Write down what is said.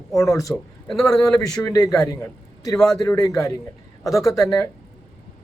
ഓണോത്സവം എന്ന് പറഞ്ഞ പോലെ വിഷുവിന്റെയും കാര്യങ്ങൾ, തിരുവാതിരയുടെയും കാര്യങ്ങൾ, അതൊക്കെ തന്നെ.